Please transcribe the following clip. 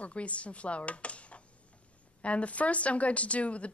Or greased and floured. And the first I'm going to do the